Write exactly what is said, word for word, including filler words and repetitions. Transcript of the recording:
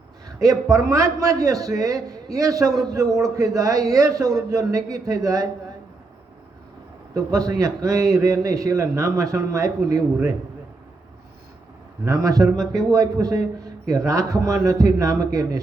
એ પરમાત્મા જે છે એ સ્વરૂપ જો ઓળખી જાય, એ સ્વરૂપ જો નક્કી થઈ જાય તો પછી અહીંયા કંઈ રે નહીં. છેલ્લા નામાસણમાં આપ્યું ને એવું રે. નામાસણમાં કેવું આપ્યું છે કે રાખમાં નથી નામ કે.